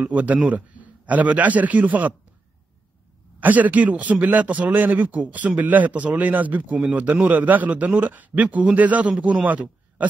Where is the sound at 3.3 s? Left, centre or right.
Right.